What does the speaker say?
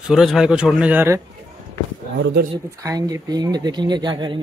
सूरज भाई को छोड़ने जा रहे और उधर से कुछ खाएंगे पिएंगे, देखेंगे क्या करेंगे।